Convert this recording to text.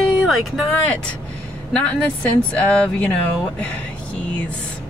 Like not in the sense of, you know, he's